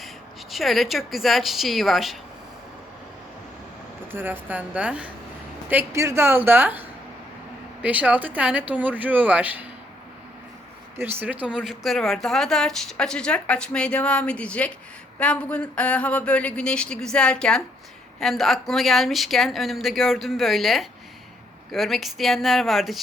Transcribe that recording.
Şöyle çok güzel çiçeği var. Bu taraftan da. Tek bir dalda 5-6 tane tomurcuğu var. Bir sürü tomurcukları var. Daha da açacak, açmaya devam edecek. Ben bugün hava böyle güneşli güzelken hem de aklıma gelmişken önümde gördüm böyle. Görmek isteyenler vardı.